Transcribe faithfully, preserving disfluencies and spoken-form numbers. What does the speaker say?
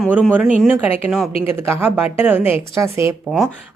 மொறு மொறுன்னு இன்னும் கிடைக்கணும் அப்படிங்கிறதுக்காக பட்டரை வந்து எக்ஸ்ட்ரா சேர்ப்போம்.